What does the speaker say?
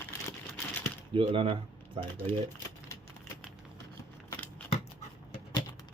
เยอะแล้วนะ ใส่ไปเยอะ